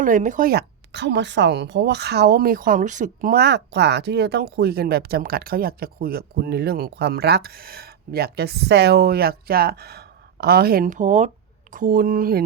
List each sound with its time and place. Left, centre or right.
0.0 s a woman's voice: right